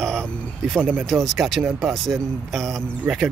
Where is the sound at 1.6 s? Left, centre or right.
Right.